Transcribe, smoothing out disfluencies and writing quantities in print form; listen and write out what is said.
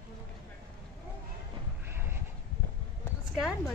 ନମସ୍କାର।